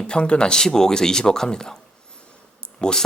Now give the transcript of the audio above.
평균 한 15억에서 20억 합니다. 못.